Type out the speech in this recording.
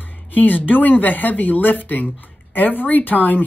He's doing the heavy lifting every time.